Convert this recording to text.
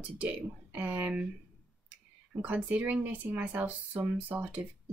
To do. I'm considering knitting myself some sort of